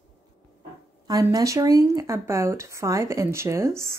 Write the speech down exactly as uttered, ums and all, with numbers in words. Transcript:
I'm measuring about five inches.